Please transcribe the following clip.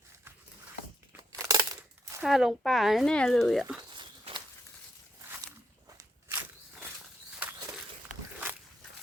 พาลงป่าแน่ๆเลยอ่ะ